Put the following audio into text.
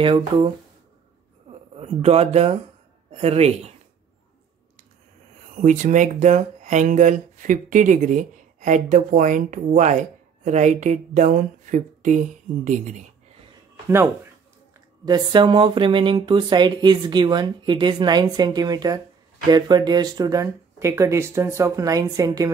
Have to draw the ray which make the angle 50 degree at the point Y. Write it down 50 degree. Now the sum of remaining two sides is given, it is 9 cm. Therefore, dear student, take a distance of 9 cm.